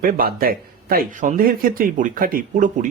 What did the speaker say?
বাদ দেয়। তাই সন্দেহের ক্ষেত্রে এই পরীক্ষাটি পুরোপুরি।